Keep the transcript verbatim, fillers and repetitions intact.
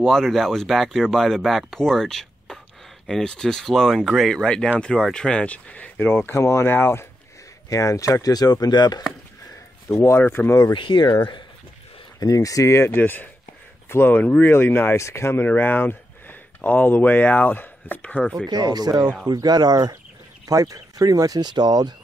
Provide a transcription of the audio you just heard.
Water that was back there by the back porch, and it's just flowing great right down through our trench. It'll come on out, and Chuck just opened up the water from over here, and you can see it just flowing really nice, coming around all the way out. It's perfect. Okay, all the way out. We've got our pipe pretty much installed.